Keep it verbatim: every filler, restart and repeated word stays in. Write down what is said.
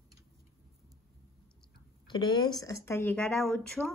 tres, hasta llegar a ocho.